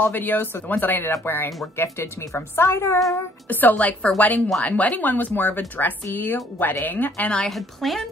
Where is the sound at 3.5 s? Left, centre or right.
Left.